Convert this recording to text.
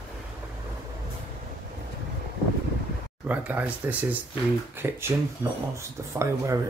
Right guys, this is the kitchen, not most of the fire where it